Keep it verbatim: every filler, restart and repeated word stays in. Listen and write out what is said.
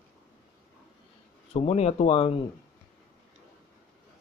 So mo ni ato ang.